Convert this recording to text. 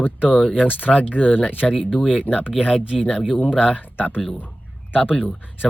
Betul yang struggle nak cari duit, nak pergi haji, nak pergi umrah, tak perlu. Tak perlu.